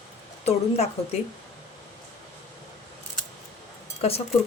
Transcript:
तोडून दाखवते कसा.